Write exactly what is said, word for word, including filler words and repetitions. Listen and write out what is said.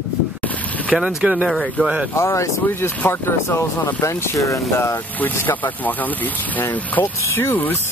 Kennan's gonna narrate. Go ahead. All right, so we just parked ourselves on a bench here, and uh, we just got back from walking on the beach. And Colt's shoes.